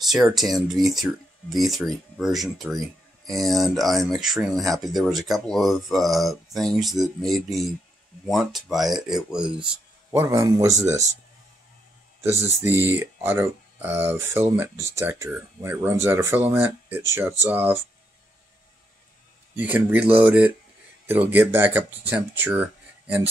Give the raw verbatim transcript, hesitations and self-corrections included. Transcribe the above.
Ciirtan V three, V three, version three, and I'm extremely happy. There was a couple of uh, things that made me want to buy it. It was, one of them was this. This is the auto uh, filament detector. When it runs out of filament, it shuts off. You can reload it. It'll get back up to temperature and